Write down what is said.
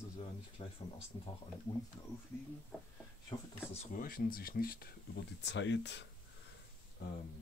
Das ja nicht gleich vom ersten Tag an unten aufliegen. Ich hoffe, dass das Röhrchen sich nicht über die Zeit